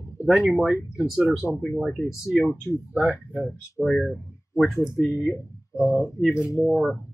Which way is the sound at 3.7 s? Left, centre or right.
Centre.